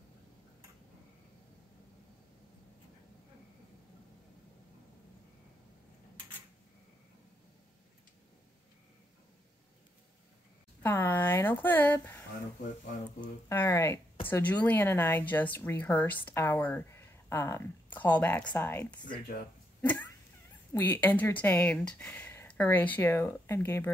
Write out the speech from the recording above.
Final clip. Final clip, final clip. All right. So Julian and I just rehearsed our callback sides. Great job. We entertained Horatio and Gabriel.